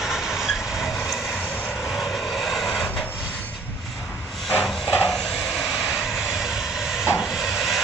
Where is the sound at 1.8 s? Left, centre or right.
Centre.